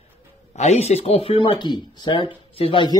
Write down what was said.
Aí vocês confirmam aqui, certo? Vocês vão ver.